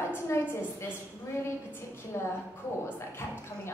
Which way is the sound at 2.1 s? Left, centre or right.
Left.